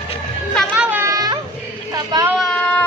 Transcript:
Sapawa. Sapawa.